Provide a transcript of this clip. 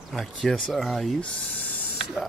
Aqui essa raiz.